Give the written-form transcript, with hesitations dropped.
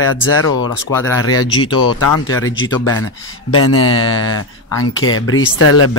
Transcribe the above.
3-0 la squadra ha reagito tanto e ha reagito bene, bene anche Bristel,